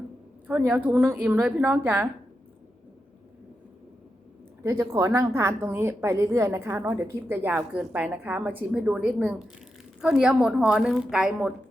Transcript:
ข้าวเหนียวถุงหนึ่งอิ่มเลยพี่น้องจ๋า เดี๋ยวจะขอนั่งทานตรงนี้ไปเรื่อยๆนะคะเนาะเดี๋ยวคลิปจะยาวเกินไปนะคะ มาชิมให้ดูนิดนึง ข้าวเหนียวหมดห่อหนึ่งไก่หมด